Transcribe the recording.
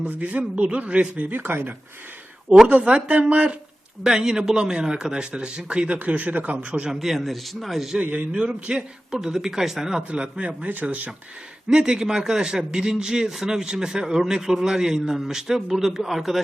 Bizim budur, resmi bir kaynak. Orada zaten var. Ben yine bulamayan arkadaşlar için, kıyıda köşede kalmış hocam diyenler için de ayrıca yayınlıyorum ki burada da birkaç tane hatırlatma yapmaya çalışacağım. Nitekim arkadaşlar birinci sınav için mesela örnek sorular yayınlanmıştı. Burada bir arkadaş